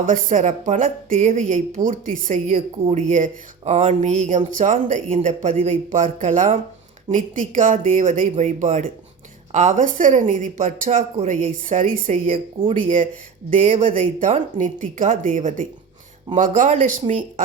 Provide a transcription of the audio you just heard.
அவசர பண தேவையை பூர்த்தி செய்யக்கூடிய ஆன்மீகம் சார்ந்த இந்த பதிவை பார்க்கலாம். நித்திகா தேவதை வழிபாடு. அவசர நிதி பற்றாக்குறையை சரி செய்யக்கூடிய தேவதை தான் நித்திகா தேவதை. மகாலட்சுமி.